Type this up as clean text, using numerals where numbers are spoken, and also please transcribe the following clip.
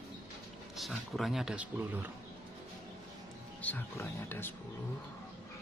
Sakuranya ada 10 lur. Sakuranya ada 10.